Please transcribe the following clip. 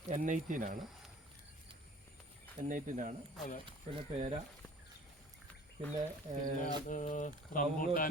N18 ആണ്. N18 ആണ്. അതെ. പിന്നെ പേര, പിന്നെ അത് കവുങ്ങ്.